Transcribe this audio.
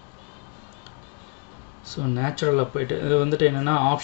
So நேச்சுரலில் போய்ட்டு இது வந்துட்டு என்னென்னா.